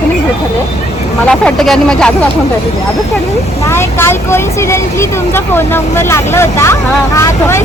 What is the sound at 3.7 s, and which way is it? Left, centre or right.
Speech, centre.